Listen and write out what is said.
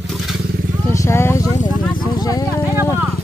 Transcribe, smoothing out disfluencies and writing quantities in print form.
Tôi sẽ dễ này, sẽ dễ.